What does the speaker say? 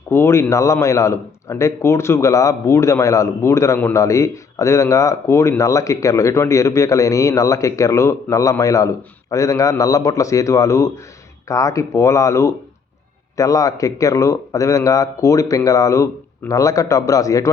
కోడి నల్ల మైలాలు అంటే కోడి చూపు గల బూడిద మైలాలు, బూడిద రంగు ఉండాలి. అదేవిధంగా కోడి నల్ల కెక్కెర్లు, ఎటువంటి ఎరుపేక లేని నల్ల కెక్కెర్లు, నల్ల మైలాలు. అదేవిధంగా నల్లబొట్ల సేతువాలు, కాకి పోలాలు, తెల్ల కెక్కెర్లు, అదేవిధంగా కోడి పింగళాలు, నల్లకట్టు అబ్రాసి, ఎటువంటి.